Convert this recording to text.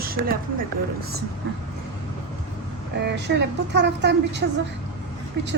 Şöyle yapın da görünsün. Şöyle bu taraftan bir çizik, bir çizik.